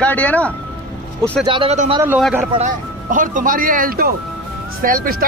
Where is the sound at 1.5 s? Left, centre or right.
Right.